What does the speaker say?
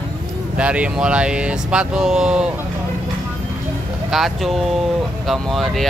Dari mulai sepatu, kacu, kemudian.